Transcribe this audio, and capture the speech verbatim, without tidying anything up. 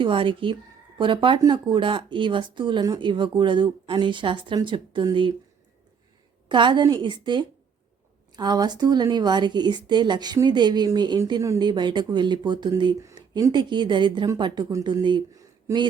వారికి పొరపాటున కూడా ఈ వస్తువులను ఇవ్వకూడదు అని శాస్త్రం చెప్తుంది. కాదని ఇస్తే, ఆ వస్తువులని వారికి ఇస్తే లక్ష్మీదేవి మీ ఇంటి నుండి బయటకు వెళ్ళిపోతుంది. ఇంటికి దరిద్రం పట్టుకుంటుంది. మీ.